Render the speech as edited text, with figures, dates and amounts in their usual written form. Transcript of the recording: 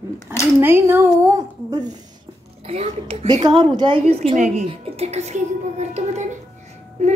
अरे नहीं ना, वो बेकार हो जाएगी उसकी मैगी। इतने कस के क्यों पकड़ते पता नहीं।